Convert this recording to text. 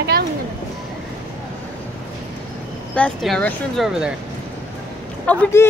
Bathroom. Yeah, restrooms are over there. Over there.